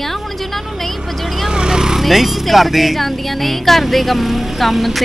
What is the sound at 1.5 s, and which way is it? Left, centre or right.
Vehicle, centre.